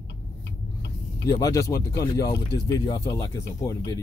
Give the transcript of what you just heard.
Yeah, but I just wanted to come to y'all with this video. I felt like it's an important video.